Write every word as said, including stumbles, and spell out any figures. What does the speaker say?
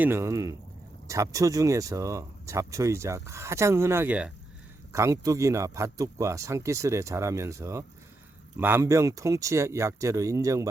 는 잡초 중에서 잡초이자 가장 흔하게 강둑이나 밭둑과 산기슭에 자라면서 만병통치 약재로 인정받.